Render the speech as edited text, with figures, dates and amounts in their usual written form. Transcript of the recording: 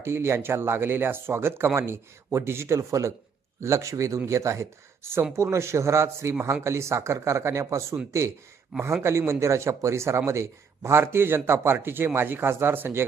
पाटील यांच्या लागलेल्या स्वागत कमानी व डिजिटल फलक लक्ष वेधून घेत आहेत. संपूर्ण शहरात श्री महांकाली साखर कारखान्यापासून ते महांकाली मंदिराच्या परिसरामध्ये भारतीय जनता पार्टीचे माजी खासदार संजय.